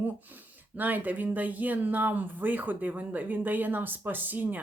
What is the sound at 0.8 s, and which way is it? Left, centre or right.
Speech, right.